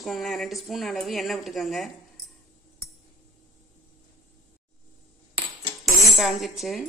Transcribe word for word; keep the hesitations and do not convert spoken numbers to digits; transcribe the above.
ரெண்டு ஸ்பூன் அளவு எண்ணெய் விட்டுக்கோங்க. எண்ணெய் காஞ்சிடுச்சு.